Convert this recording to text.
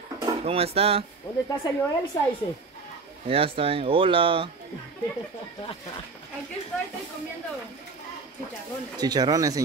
¿Cómo está? ¿Dónde está señor Elsa? Dice. Ya está, ¿eh? Hola. Aquí estoy comiendo chicharrones. Chicharrones.